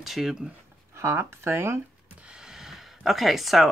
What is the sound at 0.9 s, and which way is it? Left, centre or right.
Speech, right.